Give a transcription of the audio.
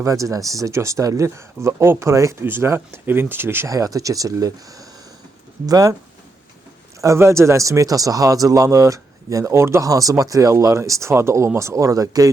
Əvvəlcədən sizə göstərilir və o proyekt üzrə evin tikilişi həyata keçirilir. Və əvvəlcədən smetası hazırlanır. Yəni orada hansı materialların istifadə olunması orada qeyd.